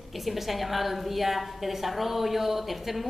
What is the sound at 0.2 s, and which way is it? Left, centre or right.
A woman's voice, centre.